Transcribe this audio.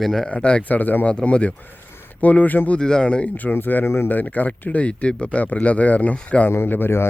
പിന്നെ ആ ടാക്സ് അടച്ചാൽ മാത്രം മതിയോ. പൊല്യൂഷൻ പുതിയതാണ്, ഇൻഷുറൻസ് കാര്യങ്ങളുണ്ട്. അതിന് കറക്റ്റ് ഡേറ്റ് ഇപ്പോൾ പേപ്പറില്ലാത്ത കാരണം കാണുന്നില്ല. പരിവാഹൻ.